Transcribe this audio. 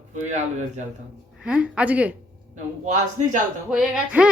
ওই আলু জ্বালতাম। হ্যাঁ, আজকে ও আসলেই জ্বালতাম। হয়ে গেছে। হ্যাঁ।